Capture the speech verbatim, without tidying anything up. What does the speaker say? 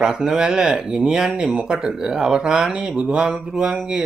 ප්‍රශ්නවල ගෙනියන්නේ මොකටද? අවසානයේ බුදුහාමුදුරුවන්ගේ.